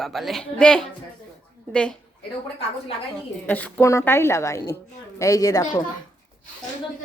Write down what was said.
বাবালে, দে দে। এটা উপরে কাগজ লাগাইনি? কোনোটাই লাগাইনি। এই যে দেখো।